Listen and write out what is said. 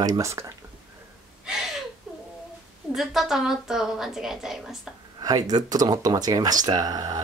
ありますか？ずっとともっと間違えちゃいました。はい、ずっとともっと間違えました。